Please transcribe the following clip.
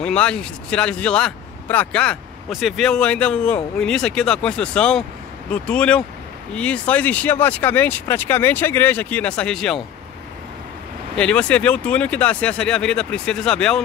Imagens tiradas de lá para cá, você vê ainda o início aqui da construção do túnel e só existia praticamente a igreja aqui nessa região. E ali você vê o túnel que dá acesso ali à Avenida Princesa Isabel.